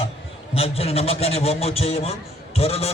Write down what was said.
నచ్చిన నమ్మకాన్ని వమ్ము చేయము. త్వరలో.